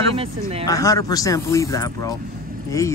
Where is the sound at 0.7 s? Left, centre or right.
Centre.